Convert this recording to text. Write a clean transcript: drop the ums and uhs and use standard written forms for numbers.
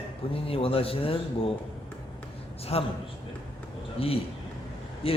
본인이 원하시는 뭐 3, 2, 1.